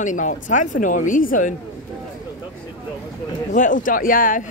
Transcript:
On him all the time for no reason. Little dog, yeah.